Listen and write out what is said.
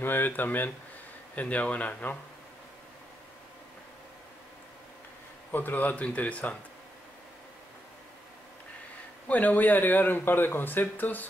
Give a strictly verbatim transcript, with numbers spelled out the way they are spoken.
Nueve también en diagonal, ¿no? Otro dato interesante. Bueno, voy a agregar un par de conceptos.